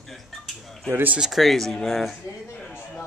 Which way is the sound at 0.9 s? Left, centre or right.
Right.